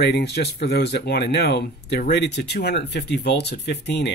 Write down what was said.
Ratings, just for those that want to know, they're rated to 250 volts at 15